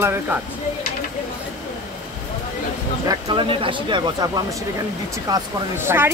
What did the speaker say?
কালারের কাজ, এক কালার নেট 80 টাকা গজ। আপু আমরা সেখানে দিচ্ছি কাজ করা। শাড়ি।